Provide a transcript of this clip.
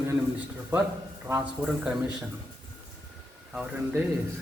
Minister for Transport and Commission ఎవరండి?